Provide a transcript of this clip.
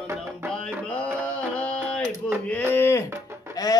Mandar um bye bye, porque é.